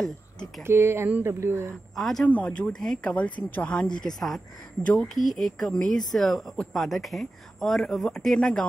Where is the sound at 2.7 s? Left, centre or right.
Centre.